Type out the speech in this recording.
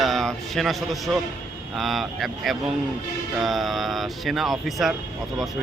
সেনা সদস্য এবং সেনা অফিসার অথবা।